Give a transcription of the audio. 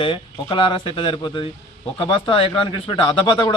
ఒక లారీ వస్తే ఎట్లా సరిపోతుంది? ఒక బస్తా ఎకరానికి ఇడిచిపెట్టి అర్ధ బస్తా కూడా.